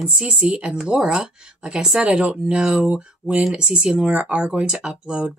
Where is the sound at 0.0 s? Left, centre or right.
Centre.